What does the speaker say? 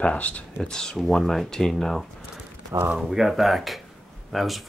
Past. It's 1:19 now. We got back. That was